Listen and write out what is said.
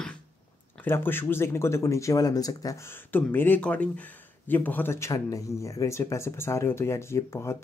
फिर आपको शूज़ देखने को देखो नीचे वाला मिल सकता है। तो मेरे अकॉर्डिंग ये बहुत अच्छा नहीं है। अगर इसमें पैसे फंसा रहे हो तो यार ये बहुत